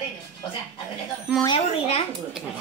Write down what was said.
Muy aburrida.